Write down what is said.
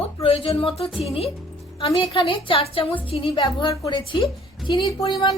প্রয়োজন মতো চিনি। আমি এখানে 4 চামচ চিনি ব্যবহার করেছি। চিনির পরিমাণ।